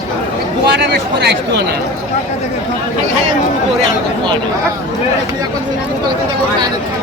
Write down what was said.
গোয়াটা বেশ করে আসতো না। করে আনতো গোয়াটা।